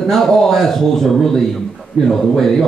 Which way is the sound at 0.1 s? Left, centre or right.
Centre.